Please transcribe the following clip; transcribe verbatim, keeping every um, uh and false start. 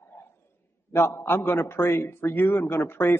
Now, I'm gonna pray for you. I'm gonna pray.